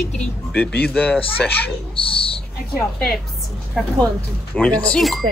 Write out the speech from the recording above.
Bebida Sessions. Aqui, ó, Pepsi. Tá quanto? 1,25.